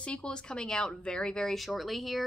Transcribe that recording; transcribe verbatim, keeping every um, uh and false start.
Sequel is coming out very, very shortly here.